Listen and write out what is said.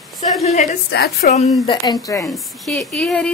So let us start from the entrance. Here.